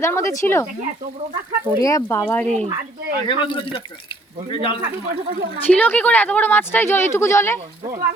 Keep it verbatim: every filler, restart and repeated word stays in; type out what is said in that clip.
তার মধ্যে ছিল? ওরে বাবা রে, ছিল কি করে এত বড় মাছটাই জল, এইটুকু জলে?